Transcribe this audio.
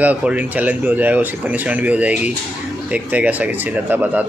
Cold drink challenge भी हो जाएगा, उसकी पनिशमेंट भी हो जाएगी। देखते हैं कैसा कैसे रहता, बता।